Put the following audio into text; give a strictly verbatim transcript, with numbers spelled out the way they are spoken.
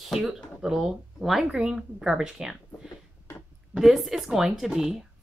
Cute little lime green garbage can. This is going to be